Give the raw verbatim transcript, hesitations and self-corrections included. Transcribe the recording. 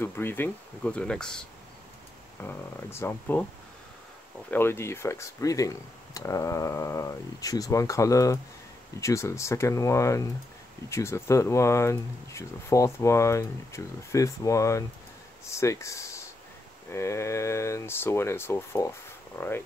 To breathing, we go to the next uh, example of L E D effects. Breathing. Uh, you choose one color, you choose a second one, you choose a third one, you choose a fourth one, you choose a fifth one, six, and so on and so forth. All right.